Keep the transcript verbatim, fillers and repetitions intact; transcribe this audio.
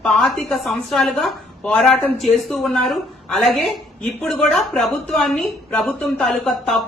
పాతిక సంవత్సరాలుగా పోరాటం చేస్తూ ఉన్నారు. అలాగే ఇప్పుడు కూడా ప్రభుత్వాన్ని, ప్రభుత్వం తాలూకా తప్పు.